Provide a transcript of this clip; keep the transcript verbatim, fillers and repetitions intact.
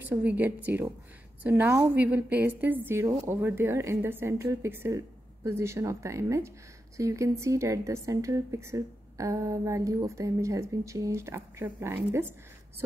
So we get zero. So now we will place this zero over there in the central pixel position of the image. So you can see that the central pixel uh, value of the image has been changed after applying this. So